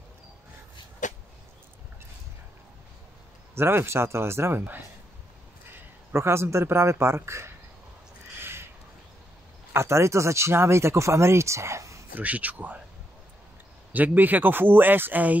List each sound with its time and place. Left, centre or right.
3.5 s a man's voice: right
8.4 s crow: right
9.7 s speech: right
12.2 s speech: right
13.9 s speech: right